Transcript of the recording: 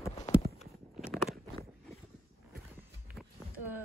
তো।